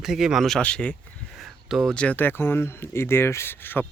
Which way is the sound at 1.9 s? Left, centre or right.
Centre.